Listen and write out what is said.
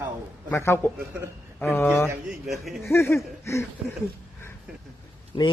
มาเข้า เป็นเกียรติอย่างยิ่งเลย นี่